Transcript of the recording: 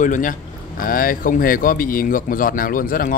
Luôn nhá. Đấy, không hề có bị ngược một giọt nào luôn, rất là ngon.